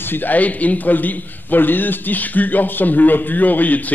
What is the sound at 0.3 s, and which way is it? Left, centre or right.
A man's voice, left.